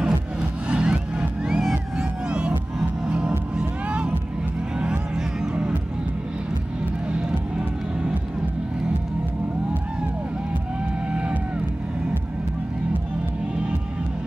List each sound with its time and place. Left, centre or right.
0.0 s music: centre
7.1 s music: centre
11.1 s music: right